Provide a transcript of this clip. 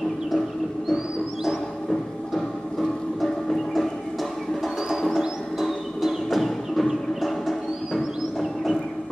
(no speech)